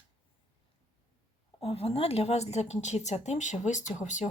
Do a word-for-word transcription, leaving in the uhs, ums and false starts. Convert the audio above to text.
Вона для вас закінчиться тим, що ви з цього всього.